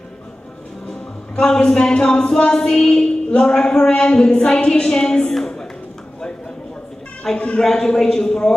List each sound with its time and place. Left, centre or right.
1.3 s speech: centre
7.3 s a man's voice: left
7.6 s speech: centre